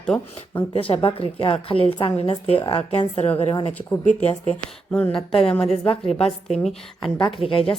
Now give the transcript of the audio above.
मग तशा भाकरी खाल्लेली चांगली नसते, कॅन्सर वगैरे होण्याची खूप भीती असते. म्हणून ना तव्यामध्येच भाकरी भाजते मी आणि भाकरी काही जास्त.